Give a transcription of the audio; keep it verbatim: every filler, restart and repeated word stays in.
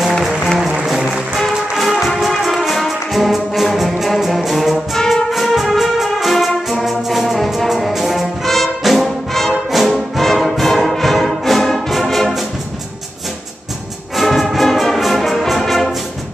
(no speech)